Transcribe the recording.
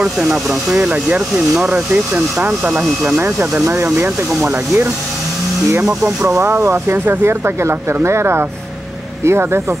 Holstein, la Brown Swiss y la Jersey no resisten tantas las inclemencias del medio ambiente como la Gyr, y hemos comprobado a ciencia cierta que las terneras hijas de estos